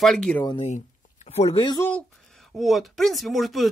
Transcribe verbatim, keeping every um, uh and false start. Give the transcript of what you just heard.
Фольгированный фольгоизол. Вот. В принципе, может пользоваться.